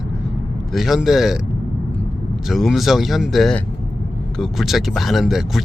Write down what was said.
현대, 저 음성 현대 그 굴착기 많은데.